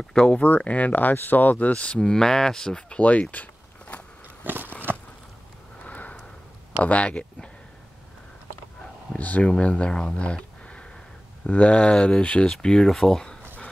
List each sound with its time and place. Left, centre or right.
0.0 s speech: centre
0.6 s speech: left
2.0 s speech: centre
3.0 s a sound: left
5.9 s a sound: left
6.8 s speech: left
9.2 s speech: left
12.4 s speech: centre